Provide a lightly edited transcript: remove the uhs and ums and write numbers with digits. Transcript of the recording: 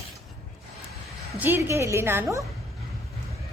ಜೀರಿಗೆ ಇಲ್ಲಿ ನಾನು.